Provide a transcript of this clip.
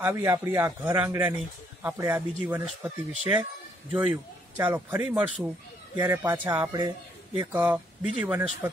આવી આપણી આ ઘર આંગણાની આપણે આ બીજી વનસ્પતિ વિશે જોયું. ચાલો ફરી મળશું ત્યારે પાછા આપણે એક બીજી વનસ્પતિ.